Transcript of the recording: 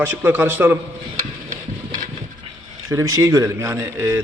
Kaşıkla karıştıralım. Şöyle bir şeyi görelim. Yani.